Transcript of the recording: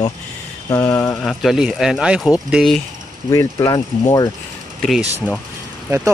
No? Actually, and I hope they will plant more trees, no? Ito.